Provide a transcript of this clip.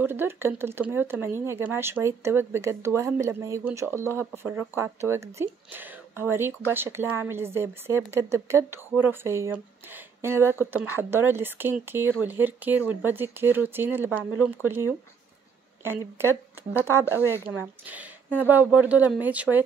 Order كان 380 يا جماعة. شوية توك بجد وهم، لما يجوا ان شاء الله هبقى افرجكم على التوك دي وهوريكم بقى شكلها عامل إزاي، بس هي بجد بجد خرافية. أنا بقى كنت محضرة ال skin care وال hair care وال body care routine اللي بعملهم كل يوم، يعني بجد بتعب قوي يا جماعة. أنا بقى برضو لميت شوية.